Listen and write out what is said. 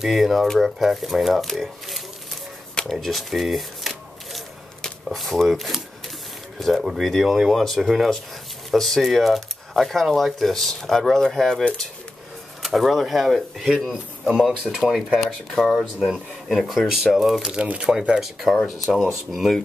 Be an autograph pack, it may not be. It may just be a fluke, because that would be the only one. So who knows? Let's see. I kind of like this. I'd rather have it hidden amongst the 20 packs of cards than in a clear cello, because then the 20 packs of cards, it's almost moot.